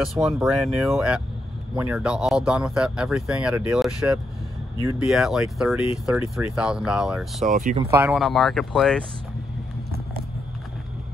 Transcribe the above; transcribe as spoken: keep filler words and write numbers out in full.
This one brand new, at when you're all done with everything at a dealership, you'd be at like thirty, thirty-three thousand dollars. So if you can find one on Marketplace,